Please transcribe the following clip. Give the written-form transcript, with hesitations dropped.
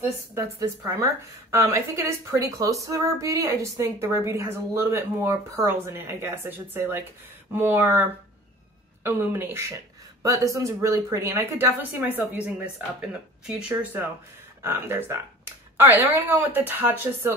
That's this primer. I think it is pretty close to the Rare Beauty. I just think the Rare Beauty has a little bit more pearls in it, I guess I should say, like more illumination. But this one's really pretty, and I could definitely see myself using this up in the future, so there's that. All right, then we're gonna go with the Tatcha Silk